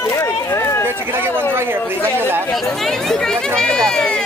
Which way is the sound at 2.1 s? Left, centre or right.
Right.